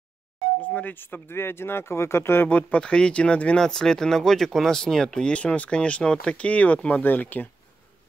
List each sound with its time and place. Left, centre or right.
0.6 s speech: left
2.8 s speech: centre